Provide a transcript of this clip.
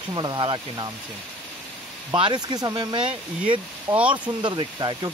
लक्ष्मणधारा के नाम से। बारिश के समय में ये और सुंदर दिखता है, क्योंकि।